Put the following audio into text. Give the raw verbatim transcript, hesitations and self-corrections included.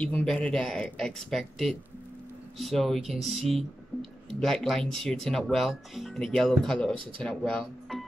Even better than I expected. So you can see black lines here turn out well, and the yellow color also turned out well.